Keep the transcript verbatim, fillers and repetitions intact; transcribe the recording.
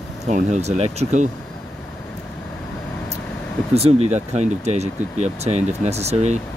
Thornhill's Electrical. But presumably that kind of data could be obtained if necessary.